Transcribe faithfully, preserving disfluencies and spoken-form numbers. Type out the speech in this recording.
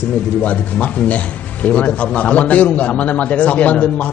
එදිරිවාදිකමක් නැහැ. ඒක කරුණාකරලා තේරුම් ගන්න. සම්බන්ධන් මහත්තයා සම්බන්ධන්.